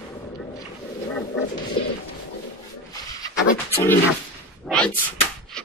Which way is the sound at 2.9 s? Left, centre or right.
Centre.